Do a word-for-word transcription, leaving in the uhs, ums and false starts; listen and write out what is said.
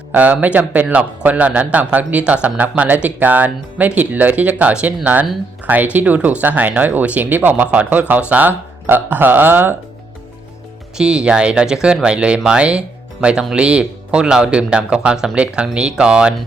เออไม่จำเป็นหรอกคนเหล่านั้นต่างภักดีต่อสำนักมารและติการ ไม่ผิดเลยที่จะกล่าวเช่นนั้น ใครที่ดูถูกสหายน้อยอู่ชิงรีบออกมาขอโทษเขาซะ เออเออ พี่ใหญ่เราจะเคลื่อนไหวเลยไหม ไม่ต้องรีบ พวกเราดื่มด่ำกับความสำเร็จครั้งนี้ก่อน